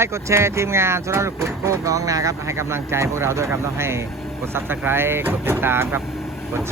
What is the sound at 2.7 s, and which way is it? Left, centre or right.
Speech, right.